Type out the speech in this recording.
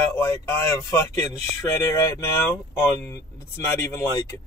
Like, I am fucking shredded right now. On, it's not even like